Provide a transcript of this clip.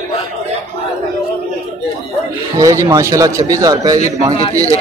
ایہہ جی ماشاءاللہ 26,000 روپے دی ڈیمانڈ کیتی ہے۔